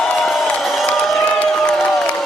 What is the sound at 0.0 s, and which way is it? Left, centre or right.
Crowd, centre.